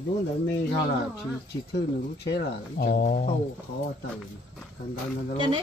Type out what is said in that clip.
Lub ntawd me zog lawm, tsis thwj nws lub tsheb lawm, ib tseem thauj qhov tawm.